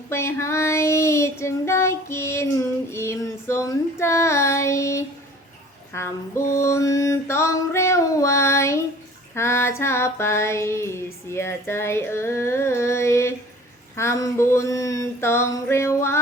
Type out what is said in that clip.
ไปให้จึงได้กินอิ่มสมใจ ทำบุญต้องเร็วไว ถ้าช้าไป เสียใจเอ่ย ทำบุญต้องเร็วไว